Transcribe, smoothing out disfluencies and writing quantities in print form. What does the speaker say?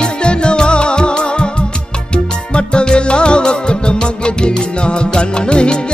හිතෙනවා. මට වෙලාවකට මගේ දිවි නහගන්න.